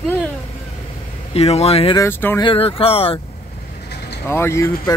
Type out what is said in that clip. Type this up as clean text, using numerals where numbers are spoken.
You don't want to hit us? Don't hit her car. Oh, you better.